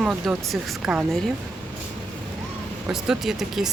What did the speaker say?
До цих сканерів. Ось тут є такий.